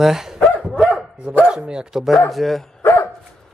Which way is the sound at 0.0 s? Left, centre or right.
Centre.